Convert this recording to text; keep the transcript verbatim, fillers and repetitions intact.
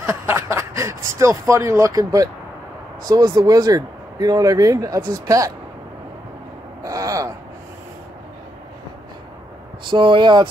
It's still funny looking, but so is the wizard. You know what I mean? That's his pet. Ah. So yeah, it's